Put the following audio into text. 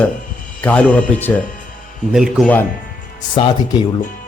കാലുറപ്പിച്ച് നിൽക്കുവാൻ സാധിക്കുകയുള്ളൂ.